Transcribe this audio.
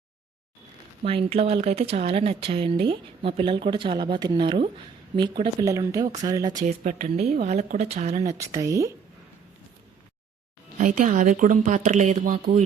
మా ఇంట్లో వాళ్ళకైతే చాలా నచ్చాయండి. మా పిల్లలు కూడా చాలా బాగా తిన్నారు. మీకు కూడా పిల్లలు ఉంటే ఒకసారి ఇలా చేసి పెట్టండి, వాళ్ళకు కూడా చాలా నచ్చుతాయి. అయితే ఆవిరి కుడుం పాత్ర లేదు మాకు.